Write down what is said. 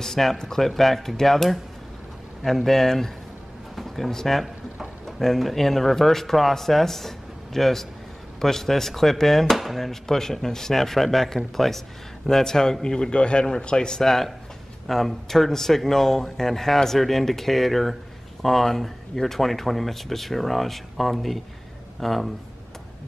Snap the clip back together, and then it's going to snap. Then in the reverse process, just push this clip in and then just push it and it snaps right back into place. And that's how you would go ahead and replace that turn signal and hazard indicator on your 2020 Mitsubishi Mirage on the